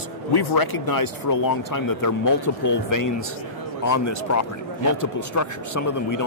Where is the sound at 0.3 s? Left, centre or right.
Left.